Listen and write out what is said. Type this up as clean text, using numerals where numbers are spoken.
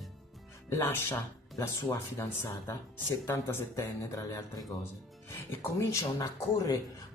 Lascia la sua fidanzata, 77enne tra le altre cose, e comincia a correre.